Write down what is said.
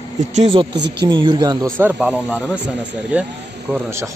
232 ming yurgan do'stlar, balonlarimiz sanaslarga ko'rinishi.